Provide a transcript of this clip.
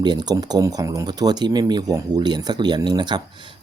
เหรียญกลมๆของหลวงพ่อทวดที่ไม่มีห่วงหูเหรียญสักเหรียญหนึ่งนะครับ